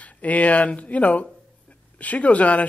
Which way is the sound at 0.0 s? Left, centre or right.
Left.